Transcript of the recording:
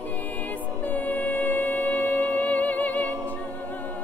His manger.